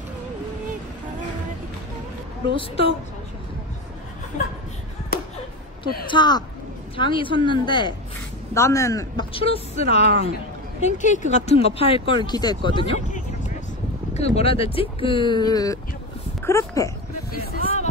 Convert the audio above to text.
로스톡 도착. 장이 섰는데 나는 막 추러스랑 팬케이크 같은 거 팔 걸 기대했거든요. 그 뭐라 해야 되지? 그 크레페.